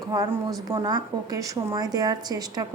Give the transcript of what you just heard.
ঘর মুছবো না, ওকে সময় দেওয়ার চেষ্টা।